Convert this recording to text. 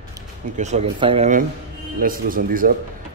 Okay, so again 5 mm. Let's loosen these up.